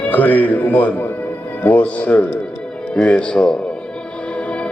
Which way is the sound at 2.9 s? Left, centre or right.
Left.